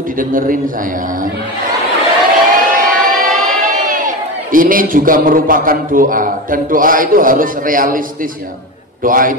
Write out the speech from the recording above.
Didengerin sayang. Ini juga merupakan doa, dan doa itu harus realistis ya. Doa itu